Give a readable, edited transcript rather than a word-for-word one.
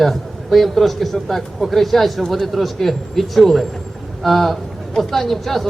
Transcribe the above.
Ми їм трошки, щоб так покричать, щоб вони трошки відчули. Останнім часом.